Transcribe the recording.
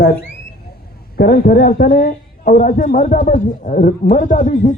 कारण खऱ्या अर्थाने अहो राजे मर्द अभी जीत.